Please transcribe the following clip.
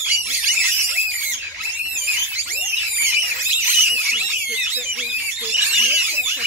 Let's see, the